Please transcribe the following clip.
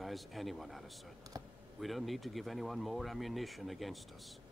Anyone, Alistair. We don't need to give anyone more ammunition against us.